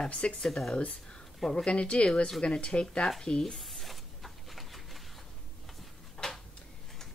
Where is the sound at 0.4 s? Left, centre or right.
Centre.